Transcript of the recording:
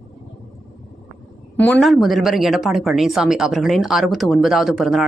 முன்னாள் முதல்வர் எடப்பாடி பழனிசாமி அவர்களின் 69வது பிறந்தநாள்.